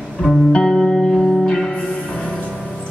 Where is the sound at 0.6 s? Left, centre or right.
Centre.